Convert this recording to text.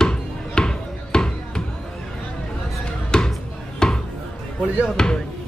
কলিজা কত ভাই?